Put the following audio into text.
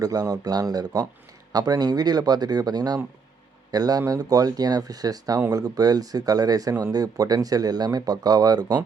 கொடுக்கலான்னு ஒரு பிளானில் இருக்கோம். அப்புறம் நீங்கள் வீடியோவில் பார்த்துட்டு பார்த்தீங்கன்னா எல்லாமே வந்து குவாலிட்டியான ஃபிஷ்ஷஸ் தான். உங்களுக்கு பேர்ல்ஸு, கலரேஷன் வந்து பொட்டன்ஷியல் எல்லாமே பக்காவாக இருக்கும்.